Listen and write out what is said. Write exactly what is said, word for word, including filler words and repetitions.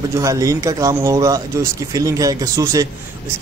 जो है लीन का काम होगा, जो इसकी फिलिंग है गस्सू से।